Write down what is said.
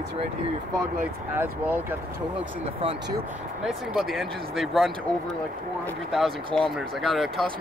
Right here, your fog lights as well. Got the tow hooks in the front too. The nice thing about the engines is they run to over like 400,000 kilometers. I got a customer